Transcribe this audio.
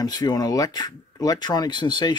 Feel an electronic sensation.